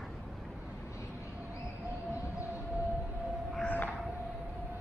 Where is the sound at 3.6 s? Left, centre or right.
Left.